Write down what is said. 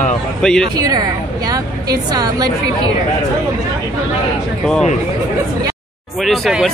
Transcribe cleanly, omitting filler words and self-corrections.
But you pewter. Yep. It's lead-free pewter. Cool. Yep. What is it?